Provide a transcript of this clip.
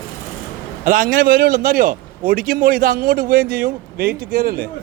അത് അങ്ങനെ വരുള്ളൂ. എന്നറിയോ, ഓടിക്കുമ്പോൾ ഇത് അങ്ങോട്ട് പോവുകയും ചെയ്യും, വെയിറ്റ് കയറല്ലേ.